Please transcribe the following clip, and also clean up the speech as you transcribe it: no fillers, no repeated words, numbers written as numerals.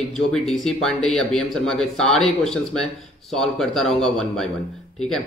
जो भी डीसी पांडे या बीएम शर्मा के सारे क्वेश्चंस मैं सॉल्व करता रहूंगा one by one, ठीक है।